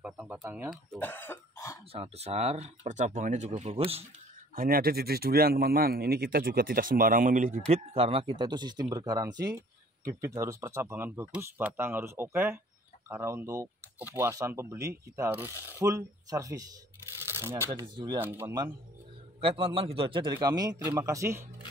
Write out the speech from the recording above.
Batang-batangnya tuh sangat besar, percabangannya juga bagus. Hanya ada di Dris Durian teman-teman. Ini kita juga tidak sembarang memilih bibit karena kita itu sistem bergaransi. Bibit harus percabangan bagus, batang harus oke. Karena untuk kepuasan pembeli kita harus full service. Hanya ada di Durian teman-teman. Oke teman-teman, gitu aja dari kami. Terima kasih.